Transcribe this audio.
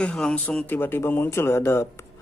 Langsung tiba-tiba muncul ya, ada.